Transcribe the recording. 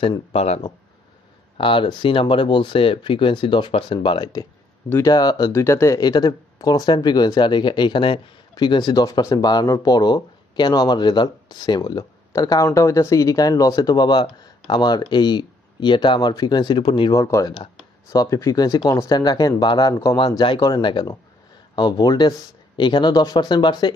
বাড়ানো, আর সি নাম্বারে বলছে ফ্রিকোয়েন্সি 10% বাড়াইতে। দুইটাতে এটাতে কনস্ট্যান্ট ফ্রিকোয়েন্সি আর এইখানে ফ্রিকোয়েন্সি 10% বাড়ানোর পরও কেন আমার রেজাল্ট সেম হলো? তার কারণটা হইতেছে ইডি কারেন্ট লসে তো বাবা আমার এই ইয়েটা আমার ফ্রিকোয়েন্সির উপর নির্ভর করে না। সো আপনি ফ্রিকোয়েন্সি কনস্ট্যান্ট রাখেন, বাড়ান কমান যাই করেন না কেন, আমার ভোল্টেজ এইখানেও 10% বাড়ছে।